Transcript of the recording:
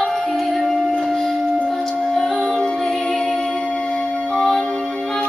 Him, but only on.